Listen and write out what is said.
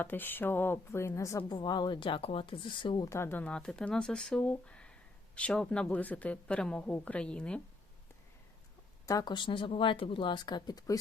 Щоб ви не забували дякувати ЗСУ та донатити на ЗСУ, щоб наблизити перемогу України. Також не забувайте, будь ласка, підписуватися.